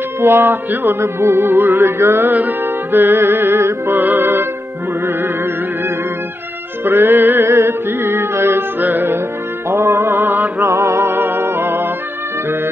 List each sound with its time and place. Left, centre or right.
0.2 s music: right
6.8 s music: right
9.7 s mantra: right
10.6 s music: right